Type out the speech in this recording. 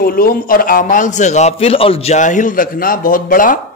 उलूम और आमाल से गाफिल और जाहिल रखना बहुत बड़ा।